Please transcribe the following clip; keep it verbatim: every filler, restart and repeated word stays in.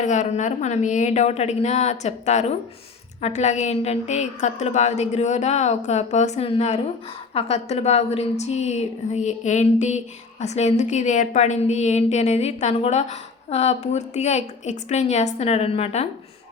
గారు ఉన్నారు. మనం ఏ డౌట్ అడిగినా చెప్తారు. అట్లాగే ఏంటంటే కత్తుల బావి దగ్గర కూడా ఒక పర్సన్ ఉన్నారు. ఆ కత్తుల బావి గురించి ఏంటి, అసలు ఎందుకు ఇది ఏర్పడింది, ఏంటి అనేది తను కూడా పూర్తిగా ఎక్స్ప్లెయిన్ చేస్తున్నాడు అనమాట.